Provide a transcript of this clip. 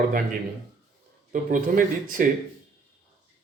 অর্ধাঙ্গিনী। তো প্রথমে দিচ্ছে।